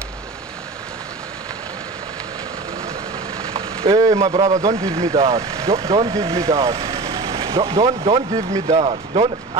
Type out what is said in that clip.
Hey, my brother, don't give me that. Don't give me that. Don't give me that. Don't.